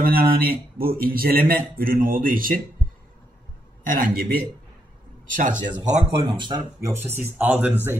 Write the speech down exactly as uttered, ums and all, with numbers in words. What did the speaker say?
Hani bu inceleme ürünü olduğu için herhangi bir şarj cihazı falan koymamışlar. Yoksa siz aldığınızda